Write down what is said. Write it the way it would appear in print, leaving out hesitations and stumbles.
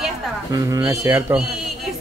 Es cierto. Y